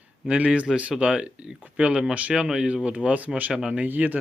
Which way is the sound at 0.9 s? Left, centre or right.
Centre.